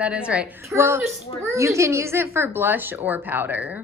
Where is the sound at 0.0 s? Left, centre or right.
Centre.